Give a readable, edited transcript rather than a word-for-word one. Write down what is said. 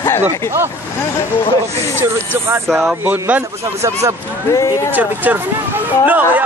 Picture, picture ka. Sabod man. Sab, sab, sab, sab. Picture, picture. No, kuya.